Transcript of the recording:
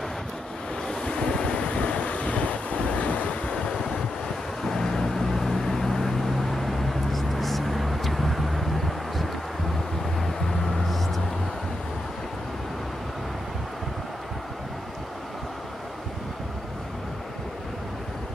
(no speech)